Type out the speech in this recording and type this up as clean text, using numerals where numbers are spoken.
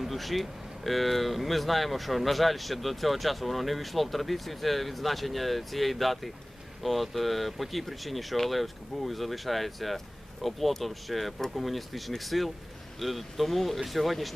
Душі. Ми знаємо, що, на жаль, ще до цього часу воно не війшло в традицію, це відзначення цієї дати. От, по тій причині, що Олевськ був і залишається оплотом ще прокомуністичних сил. Тому сьогоднішній